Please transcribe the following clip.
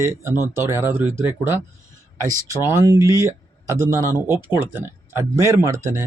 ಅನ್ನುವಂಥವ್ರು ಯಾರಾದರೂ ಇದ್ದರೆ ಕೂಡ I strongly ಅದನ್ನು ನಾನು ಒಪ್ಕೊಳ್ತೇನೆ, ಅಡ್ಮೈರ್ ಮಾಡ್ತೇನೆ.